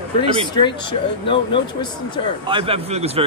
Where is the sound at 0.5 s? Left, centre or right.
Centre.